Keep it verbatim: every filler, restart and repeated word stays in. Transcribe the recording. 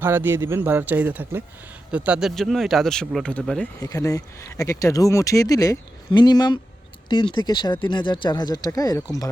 ভাড়া দিয়ে দিবেন, ভাড়ার চাহিদা থাকলে, তো তাদের জন্য এটা আদর্শ প্লট হতে পারে। এখানে এক একটা রুম উঠিয়ে দিলে মিনিমাম তিন থেকে সাড়ে তিন হাজার, চার হাজার টাকা এরকম ভাড়া।